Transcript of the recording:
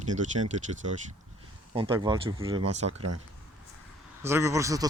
Niedocięty czy coś. On tak walczył, że masakra. Zrobił po prostu to,